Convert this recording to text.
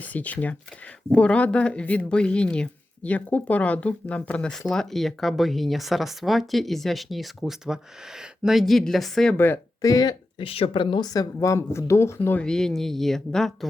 Січня. Порада від богині. Яку пораду нам принесла і яка богиня? Сарасваті, изящные искусства. Найдіть для себе те, що приносить вам вдохновение, да?